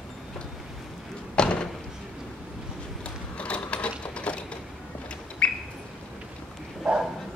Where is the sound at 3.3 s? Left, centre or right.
Left.